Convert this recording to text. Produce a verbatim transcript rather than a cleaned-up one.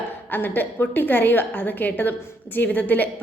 എന്നിട്ട് പൊട്ടിക്കരയുക. അത് കേട്ടതും ജീവിതത്തിലെ.